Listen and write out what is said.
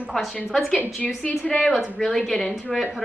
Questions. Let's get juicy today. Let's really get into it. Put